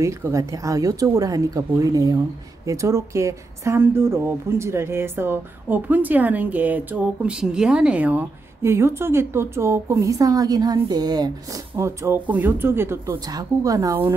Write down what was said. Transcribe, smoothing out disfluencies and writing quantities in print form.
보일 것 같아요. 아, 요쪽으로 하니까 보이네요. 예, 저렇게 삼두로 분지를 해서 분지하는 게 조금 신기하네요. 예, 요쪽에 또 조금 이상하긴 한데 조금 요쪽에도 또 자구가 나오는.